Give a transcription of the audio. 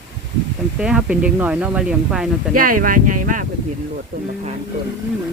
ตั้งแต่เขาเป็นเด็กหน่อยเนาะมาเลี้ยงควายเนาะแต่ ยายว่าใหญ่มากเพิ่นเห็นโลดต้นมะขามต้น อืม